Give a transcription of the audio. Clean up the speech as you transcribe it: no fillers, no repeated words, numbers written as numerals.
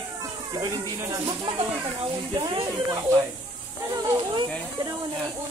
Si Valentino nasa dulo, he's just 16.5. Okay? Yeah.